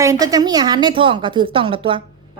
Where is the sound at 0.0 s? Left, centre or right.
Centre.